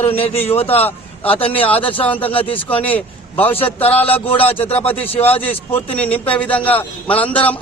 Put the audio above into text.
నేటి యువత అతన్ని ఆదర్శవంతంగా తీసుకొని భవిష్యత్ తరాలకు కూడా ఛత్రపతి శివాజీ స్ఫూర్తిని నింపే విధంగా మనందరం.